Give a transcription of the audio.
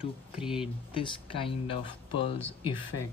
To create this kind of pearls effect.